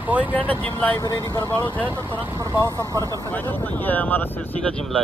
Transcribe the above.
कोई भी है जिम लाइब्रेरी करवाओ है तो तुरंत प्रभाव संपर्क कर सकते हैं। तो ये है हमारा सिरसी का जिम।